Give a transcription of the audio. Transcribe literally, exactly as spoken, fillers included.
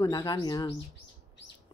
나가면.